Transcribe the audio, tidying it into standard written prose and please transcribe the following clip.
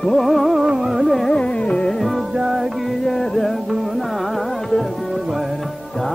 बोले जागिए रघुनाथ कुंवर।